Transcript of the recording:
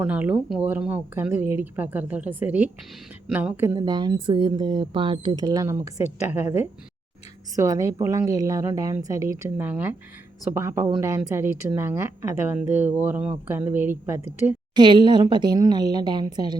போனாலும் ஓரமாக உட்காந்து வேடிக்கை பார்க்குறதோட சரி. நமக்கு இந்த டான்ஸு, இந்த பாட்டு இதெல்லாம் நமக்கு செட் ஆகாது. ஸோ அதே போல் அங்கே எல்லோரும் டான்ஸ் ஆடிட்டு இருந்தாங்க. ஸோ பாப்பாவும் டான்ஸ் ஆடிட்டு இருந்தாங்க. அதை வந்து ஓரமாக உட்காந்து வேடிக்கை பார்த்துட்டு எல்லோரும் பார்த்திங்கன்னா நல்லா டான்ஸ் ஆடி.